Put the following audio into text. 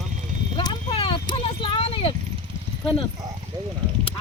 रामफळ फणस लावा ना एक फणस. बघू ना.